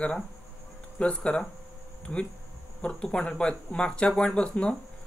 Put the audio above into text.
करा, प्लस करा तुम्ही परत तो पॉईंट मागच्या पॉईंटपासून.